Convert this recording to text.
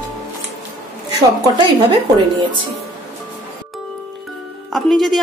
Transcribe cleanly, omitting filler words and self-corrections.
সবকটা এইভাবে করে নিয়েছি। আপনি যদি